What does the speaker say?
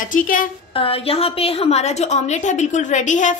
ठीक है, यहाँ पे हमारा जो ऑमलेट है बिल्कुल रेडी है।